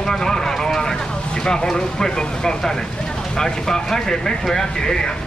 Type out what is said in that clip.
啊，喏啊喏啊来，100块你配饭有够赞的，来100，歹势免揣啊，一个尔。